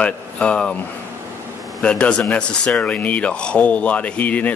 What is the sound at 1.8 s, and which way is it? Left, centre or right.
Speech, centre.